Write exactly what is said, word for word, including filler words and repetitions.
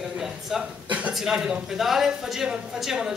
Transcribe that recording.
Grandezza, azionate da un pedale, facevano, facevano.